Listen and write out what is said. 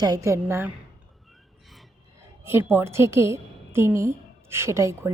চাইতেন না। এরপর থেকে তিনি সেটাই করলেন।